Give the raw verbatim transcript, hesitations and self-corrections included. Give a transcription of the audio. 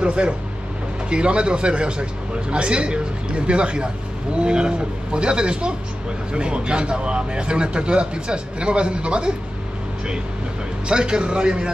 Cero. Kilómetro cero, ya lo sabéis. Así y empiezo a girar. Uh, ¿Podría hacer esto? Me Puedes hacer como encanta, buah, me voy a hacer un experto de las pizzas. ¿Tenemos bastante tomate? Sí, ya está bien. ¿Sabes qué rabia me da?